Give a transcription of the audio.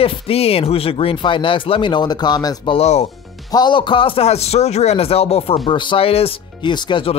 15. Who should Green fight next? Let me know in the comments below. Paulo Costa has surgery on his elbow for bursitis. He is scheduled to